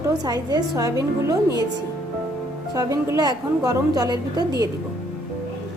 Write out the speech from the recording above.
সাইজের সয়াবিনগুলো নিয়েছি। সয়াবিনগুলো এখন গরম জলের ভিতর দিয়ে দিব।